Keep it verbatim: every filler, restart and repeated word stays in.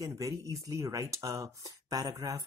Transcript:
Can very easily write a paragraph.